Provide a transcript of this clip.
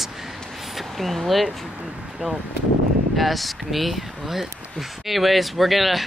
Freaking lit. If you don't ask me what. Anyways, we're gonna